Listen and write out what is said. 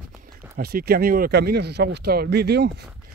Así que, amigos del camino, si os ha gustado el vídeo,